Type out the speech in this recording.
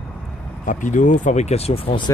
Rapido, fabrication française.